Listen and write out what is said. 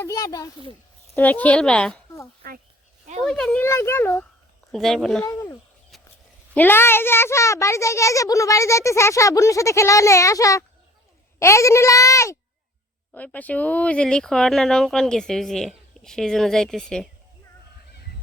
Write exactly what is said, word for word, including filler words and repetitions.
তোমরা খেলবা? ওই যে নীলা গেল। যাইব না। নীলা, এই যে আসা, বাড়ি যাই। এই যে বুনু বাড়ি যাইতেছে, আসা, বুনুর সাথে খেলা নেই, আসা। এই যে নীলাই, ওই পাশে ওই যে লিখন না রঙ্কন গেছে, ওই যে সেই জন্য যাইতেছে।